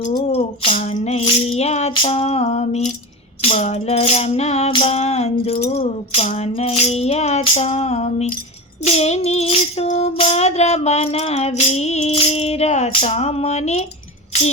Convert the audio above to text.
કનૈયા તમે, બલરામના બંધુ કનૈયા તમે, બેની સુભદ્રાબાના વીર તમને.